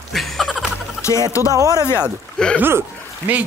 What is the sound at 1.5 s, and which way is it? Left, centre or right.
Speech, right.